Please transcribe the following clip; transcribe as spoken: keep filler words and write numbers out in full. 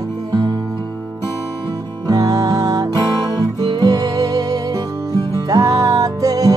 て泣いてたって。